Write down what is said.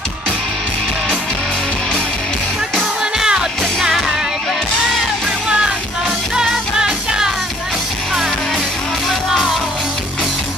We're going out tonight, but everyone's under the gun. All alone.